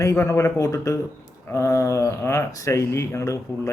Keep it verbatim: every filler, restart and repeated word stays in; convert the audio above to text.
ഈ പറഞ്ഞ പോലെ കോട്ടിട്ട് ആ ശൈലി അങ്ങോട്ട് ഫുള്ളായി.